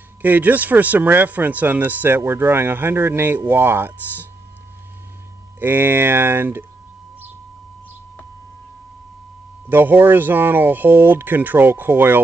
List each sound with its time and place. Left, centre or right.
0.2 s speech: right
5.6 s speech: right
9.7 s speech: right